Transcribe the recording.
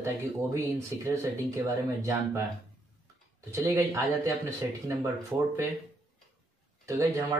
ताकि वो भी इन सीक्रेट सेटिंग के बारे में जान पाए। तो चलिए गाइज आ जाते हैं अपने सेटिंग नंबर 4 पे। तो गाइज हमारा